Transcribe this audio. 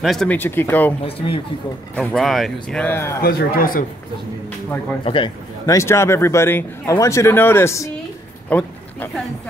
Nice to meet you, Kiko. Nice to meet you, Kiko. All right. Yeah. Pleasure, Joseph. Likewise. Okay. Nice job, everybody. I want you to notice. Because.